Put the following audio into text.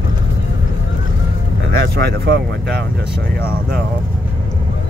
And that's why the phone went down, just so y'all know.